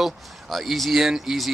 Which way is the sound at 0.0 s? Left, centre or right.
Centre.